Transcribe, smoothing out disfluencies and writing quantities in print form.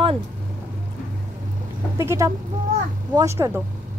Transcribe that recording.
Pick it up, wash कर दो।